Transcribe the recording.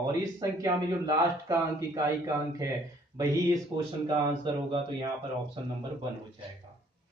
और इस संख्या में जो लास्ट का अंक इकाई का अंक है वही इस क्वेश्चन का आंसर होगा, तो यहाँ पर ऑप्शन नंबर 1 हो जाएगा।